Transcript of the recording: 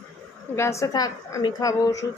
গ্লাসটা থাক, আমি খাবো ওষুধ।